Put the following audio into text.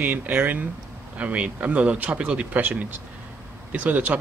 Erin. I mean, I'm not no tropical depression. This one's a tropical.